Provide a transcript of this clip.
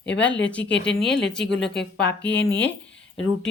এবার লেচি কেটে নিয়ে লেচিগুলোকে পাকিয়ে নিয়ে রুটি।